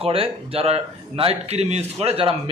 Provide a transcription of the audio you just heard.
করে, যারা night cream use করে, যারা।